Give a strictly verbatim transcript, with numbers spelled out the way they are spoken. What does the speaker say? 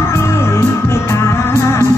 ទេតា។